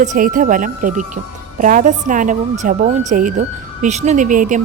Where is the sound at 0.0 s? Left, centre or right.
Right.